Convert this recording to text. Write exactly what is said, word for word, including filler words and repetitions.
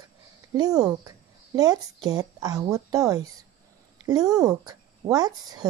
Look, let's get our toys. Look, what's her?